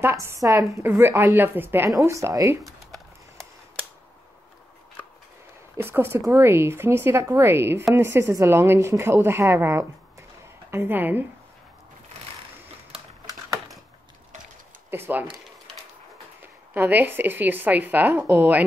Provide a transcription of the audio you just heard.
That's, I love this bit. And also, it's got a groove. Can you see that groove? Run the scissors along and you can cut all the hair out. And then this one. Now this is for your sofa or any.